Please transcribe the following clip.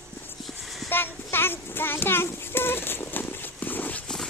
Tän, tän, tän, tän, tän.